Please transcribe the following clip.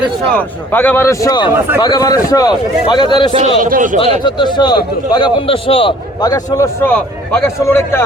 বাঘা 1200, বাঘা 1200, বাঘা 1300, বাঘা 1400, বাঘা 1500, বাঘা 1600, বাঘা 16 টাকা।